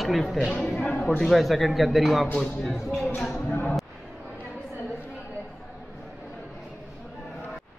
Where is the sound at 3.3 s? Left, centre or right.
Left.